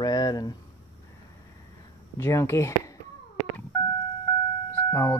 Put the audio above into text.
Red and junky. Now we'll